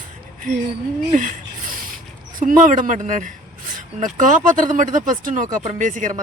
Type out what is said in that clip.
சும்மா விட மாட்டேன் நான். உன்னை காப்பாத்துறது மட்டும் தான் ஃபர்ஸ்ட் நோக்கம், அப்புறம் பேசிக்கிற.